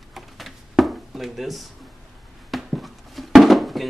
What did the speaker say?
Like this. You can